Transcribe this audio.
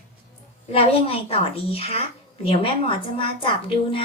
แล้วยังไงต่อดีคะ เดี๋ยวแม่หมอจะมาจับดูนะ